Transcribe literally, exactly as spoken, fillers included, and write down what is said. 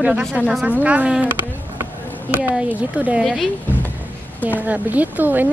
Udah di sana semua. Iya, ya gitu deh. Jadi ya begitu. Ini.